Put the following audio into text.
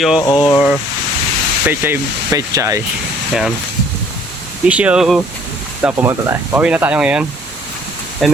Or pechay, pechay. Ayan. Tissue. Ito, pumunta tayo. Pauwi na tayo ngayon. And